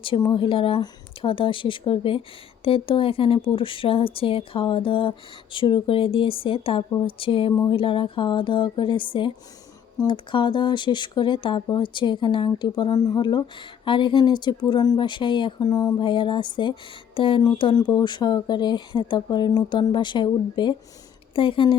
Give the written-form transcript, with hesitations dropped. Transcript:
হচ্ছে মহিলারা খাওয়া দাওয়া শেষ করবে। তো এখানে পুরুষরা হচ্ছে খাওয়া দাওয়া শুরু করে দিয়েছে। তারপর হচ্ছে মহিলারা খাওয়া দাওয়া করেছে। খাওয়া দাওয়া শেষ করে তারপর হচ্ছে এখানে আংটি পরানো হলো। আর এখানে হচ্ছে পুরান বাসায় এখনও ভাইয়ারা আছে, তাই নূতন বউ সহকারে তারপরে নূতন বাসায় উঠবে। তা এখানে।